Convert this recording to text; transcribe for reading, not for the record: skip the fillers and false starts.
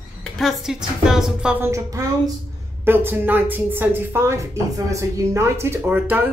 Capacity £2,500. Built in 1975, either as a United or a